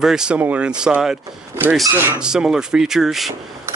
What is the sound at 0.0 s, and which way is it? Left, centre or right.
Speech, centre.